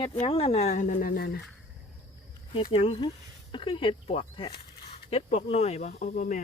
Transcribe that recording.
ห็ดหยังนั่นน่ะนั่นน่ะนั่นน่ะ เห็ดหยังฮะคือเห็ดปวกแท้ เห็ดปวกน้อยบ่โอ้บ่แม่น